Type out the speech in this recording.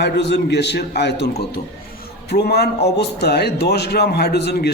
Hydrogen গ্যাসের আয়তন কত? প্রমাণ অবস্থায় 10 গ্রাম হাইড্রোজেন।